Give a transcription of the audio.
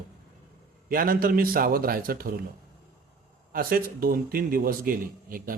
यानंतर मी सावध राहायचं ठरवलं. असेच 2-3 दिवस गेले. एकदा.